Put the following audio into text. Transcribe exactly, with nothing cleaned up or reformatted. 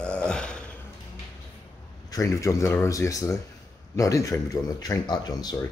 Uh, trained with John De La Rosa yesterday. No, I didn't train with John. I trained at John, sorry.